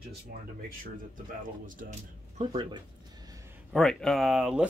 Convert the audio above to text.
Just wanted to make sure that the battle was done appropriately. All right, let's